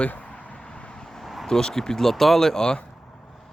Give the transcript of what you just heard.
Трошки підлатали, а.